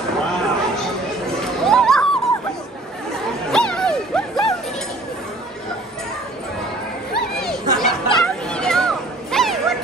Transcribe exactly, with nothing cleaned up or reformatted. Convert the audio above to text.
Hey, what?